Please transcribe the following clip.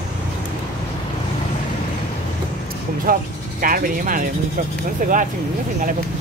ผมชอบการ์ดใบนี้มากเลยมันแบบรู้สึกว่าถึงอะไรแบบ